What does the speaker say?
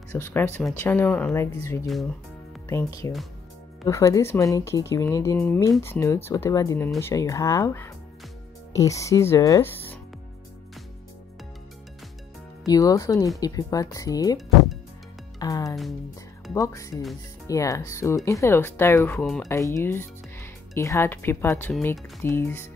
Subscribe to my channel and like this video. Thank you. So for this money cake, you'll be needing mint notes, whatever denomination you have, a scissors. You also need a paper tape and boxes. Yeah, so instead of styrofoam, I used a hard paper to make these.